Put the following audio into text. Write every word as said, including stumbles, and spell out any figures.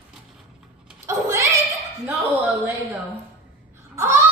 A wig? No, a Lego. Oh!